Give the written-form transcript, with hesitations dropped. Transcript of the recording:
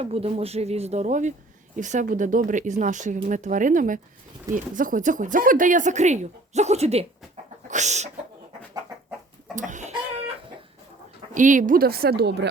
Будемо живі, здорові, і все буде добре із нашими тваринами. І заходь, заходь, заходь, да я закрию. Заходь іди. Кш. І буде все добре.